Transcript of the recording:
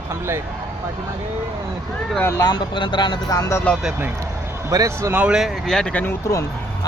थांबलंय. पाठीमागे किती लांबपर्यंत राहण्याचा अंदाज लावता येत नाही. बरेच मावळे या ठिकाणी उतरून.